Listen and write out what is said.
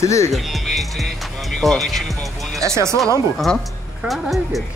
Se liga. Momento, hein? Meu amigo Valentino Balboni. Essa é a sua Lambo? Aham. Caralho, viado.